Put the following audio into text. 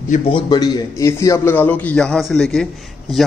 ये बहुत बड़ी है। एसी आप लगा लो कि यहाँ से लेके यहाँ।